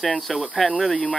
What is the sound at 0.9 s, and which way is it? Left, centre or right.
Speech, left.